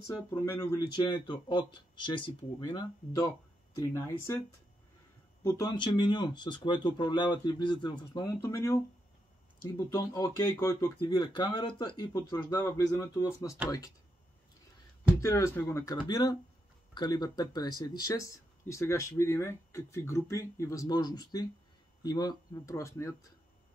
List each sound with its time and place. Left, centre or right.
0.1 s speech: centre
5.4 s speech: centre
15.1 s speech: centre